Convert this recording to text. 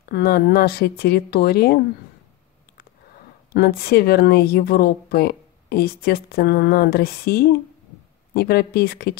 Над нашей территорией, над Северной Европой, естественно, над Россией, европейской.